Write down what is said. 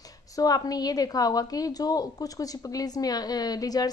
सो आपने ये देखा होगा कि जो कुछ कुछ छिपकलीज में लिजर्ड्स।